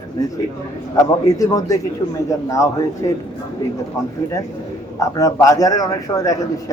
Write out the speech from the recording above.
শুনেছি এবং ইতিমধ্যে কিছু মেজার নেওয়া হয়েছে in the confidence. আপনারা বাজারে অনেক সময় দেখেন যে।